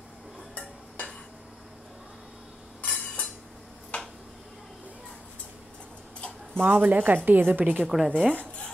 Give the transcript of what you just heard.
மாவில் கட்டி எதுவும் பிடிக்கக்கூடாது.